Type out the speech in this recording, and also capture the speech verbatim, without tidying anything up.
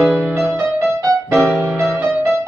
(no speech)